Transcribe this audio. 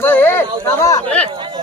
ए बाबा.